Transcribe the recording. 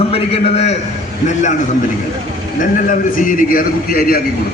സംഭരിക്കേണ്ടത്? നെല്ലാണ് സംഭരിക്കേണ്ടത്. നെല്ലെല്ലാം അവർ സ്വീകരിക്കുക, അത് കുത്തി അരിയാക്കി കൊടുക്കും.